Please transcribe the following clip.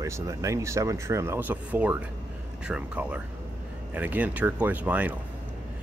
And that 97 trim, that was a Ford trim color. And again, turquoise vinyl.